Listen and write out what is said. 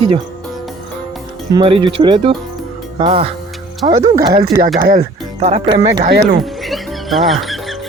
જો મરી જુ છું રે તું. હા, હવે તું ઘાયલ થઈ જા, ઘાયલ. તારા પ્રેમ મેં ઘાયલ હું. હા.